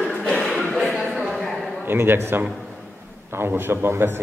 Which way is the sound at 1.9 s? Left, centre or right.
Right.